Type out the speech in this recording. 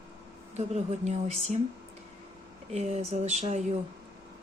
Доброго дня усім. Залишаю.